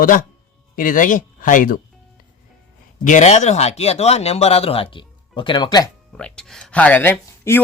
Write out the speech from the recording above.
ಹೌದಾ? ಈ ರೀತಿಯಾಗಿ 5 ಗೆರೆ ಆದರೂ ಹಾಕಿ ಅಥವಾ ನಂಬರ್ ಆದರೂ ಹಾಕಿ. ಓಕೆನಾ ಮಕ್ಕಳೇ? ರೈಟ್. ಹಾಗಾದರೆ ಈ